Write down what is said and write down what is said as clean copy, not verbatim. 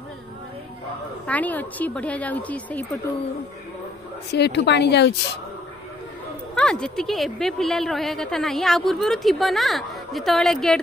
ପାଣି ଅଛି, ବଢ଼ିଆ ଯାଉଛି। ସେଇପଟୁ ସେଇଠୁ ପାଣି ଯାଉଛି। ହଁ, ଯେତିକି ଏବେ ଫିଲହାଲ ରହିବା କଥା ନାହିଁ, ଆଉ ପୂର୍ବରୁ ଥିବ ନା, ଯେତେବେଳେ ଗେଟ୍।